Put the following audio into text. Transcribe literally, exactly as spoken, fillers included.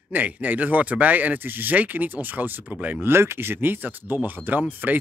Nee, nee, dat hoort erbij en het is zeker niet ons grootste probleem. Leuk is het niet, dat domme gedram, vreten.